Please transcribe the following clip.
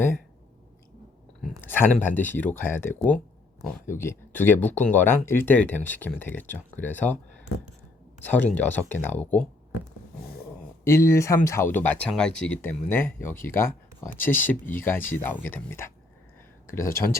4는 반드시 2로 가야 되고 여기 두 개 묶은 거랑 1대1 대응시키면 되겠죠. 그래서 36개 나오고 1, 3, 4, 5도 마찬가지이기 때문에 여기가 72가지 나오게 됩니다. 그래서 전체.